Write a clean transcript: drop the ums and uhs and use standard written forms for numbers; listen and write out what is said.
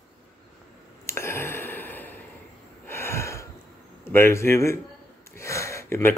தயவுசெய்து இந்த